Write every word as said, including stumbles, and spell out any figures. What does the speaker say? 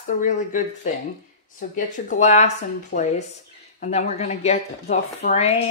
The really good thing. So get your glass in place, and then we're gonna get the frame.